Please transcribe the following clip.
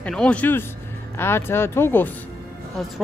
And orange juice at Togo's.